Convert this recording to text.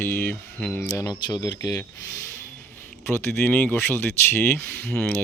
দেন হচ্ছে ওদেরকে প্রতিদিনই গোসল দিচ্ছি।